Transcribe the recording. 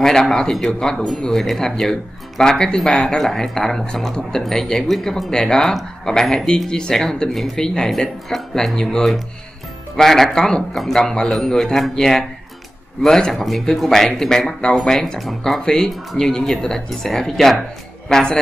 Hãy đảm bảo thị trường có đủ người để tham dự. Và cái thứ ba đó là hãy tạo ra một sản phẩm thông tin để giải quyết cái vấn đề đó, và bạn hãy đi chia sẻ các thông tin miễn phí này đến rất là nhiều người. Và đã có một cộng đồng và lượng người tham gia với sản phẩm miễn phí của bạn thì bạn bắt đầu bán sản phẩm có phí như những gì tôi đã chia sẻ ở phía trên. Và sau đây.